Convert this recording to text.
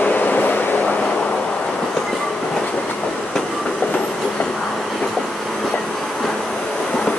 (no speech)